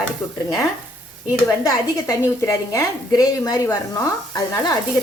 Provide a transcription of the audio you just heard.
வதக்கி விட்ருங்க. இது வந்து அதிக தண்ணி ஊற்றிடாதீங்க, கிரேவி மாதிரி வரணும். அதனால அதிக